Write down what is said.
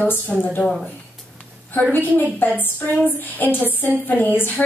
Ghost from the doorway. Heard we can make bed springs into symphonies.